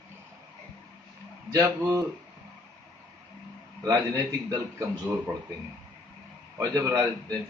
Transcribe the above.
जब राजनीतिक दल कमजोर पड़ते हैं और जब राजनीतिक